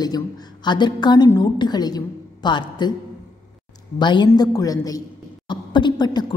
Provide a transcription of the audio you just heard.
அதற்கான நோட்டுகளையும் பார்த்து பயந்த குழந்தை. அப்படிப்பட்ட.